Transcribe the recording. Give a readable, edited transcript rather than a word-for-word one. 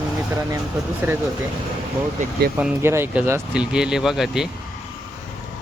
मित्र नेमकं दुसरेच होते बहुतेक, ते पण गिराईकच असतील, गेले बघा ते.